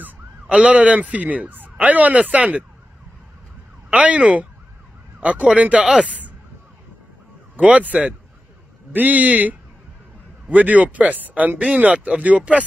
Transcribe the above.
A lot of them females. I don't understand it. I know, according to us, God said, be ye with the oppressed and be not of the oppressors.